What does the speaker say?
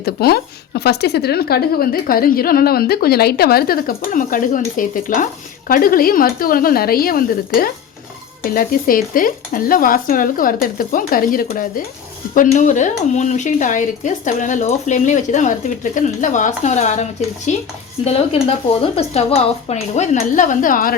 சேர்த்துப்போம். ஃபஸ்ட்டு சேர்த்துட்டோம்னா கடுகு வந்து கரிஞ்சிரும். அதனால் வந்து கொஞ்சம் லைட்டாக வறுத்ததுக்கப்புறம் நம்ம கடுகு வந்து சேர்த்துக்கலாம். கடுகுலேயும் மருத்துவ குணங்கள் நிறைய வந்து இருக்குது. எல்லாத்தையும் சேர்த்து நல்லா வாசனை அளவுக்கு வறுத்து எடுத்துப்போம், கரிஞ்சிடக்கூடாது. இப்போ இன்னும் ஒரு 3 நிமிஷம் கிட்ட ஆயிருக்கு. ஸ்டவ் நல்லா லோ ஃப்ளேம்லேயே வச்சு தான் வறுத்து விட்டுருக்கேன். நல்லா வாசனை வர ஆரம்பிச்சிருச்சு. இந்த அளவுக்கு இருந்தால் போதும். இப்போ ஸ்டவ்வை ஆஃப் பண்ணிவிடுவோம். இது நல்லா வந்து ஆற.